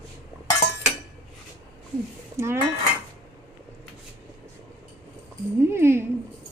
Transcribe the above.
নাড়ো। হুম।